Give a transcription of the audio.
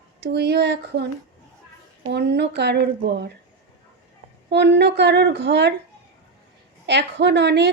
তুইও এখন অন্য কারোর বর, অন্য কারোর ঘর। এখন অনেক।